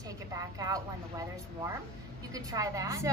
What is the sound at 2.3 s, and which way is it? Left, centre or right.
Speech, centre.